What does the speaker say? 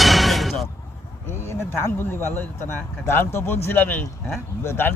এই এনে ধান বললি ভালো হতো না কাকা? ধান তো বুনছিলাম। হ্যাঁ? ধান।